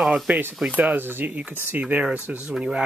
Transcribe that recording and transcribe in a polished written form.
All it basically does is you could see there is when you